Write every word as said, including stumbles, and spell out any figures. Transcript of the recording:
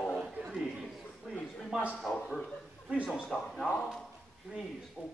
Please, please, we must help her. Please don't stop now. Please, oh.